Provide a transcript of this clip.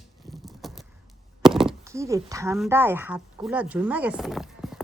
কি রে, ঠান্ডায় হাতগুলা জমা গেছে।